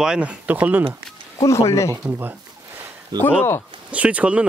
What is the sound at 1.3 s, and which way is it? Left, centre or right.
Speech, left.